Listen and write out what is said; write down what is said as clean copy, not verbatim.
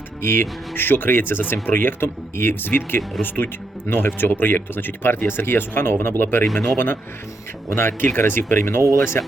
І що криється за цим проєктом, і звідки ростуть ноги в цього проєкту? Значить, партія Сергія Суханова, вона була перейменована, вона кілька разів перейменовувалася.